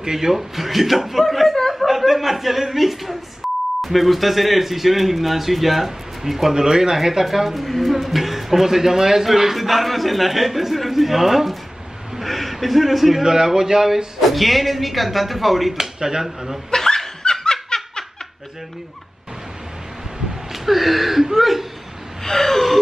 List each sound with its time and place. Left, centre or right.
0.0 s speech: centre
1.3 s chuckle: centre
1.9 s a man's voice: centre
6.5 s a man's voice: centre
13.2 s speech: centre
14.2 s a man's voice: centre
16.0 s speech: right
16.3 s speech: centre
16.7 s laughter: centre
20.5 s speech: centre
22.2 s gasp: centre